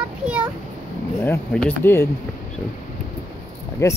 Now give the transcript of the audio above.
Up here. Yeah, we just did. So I guess.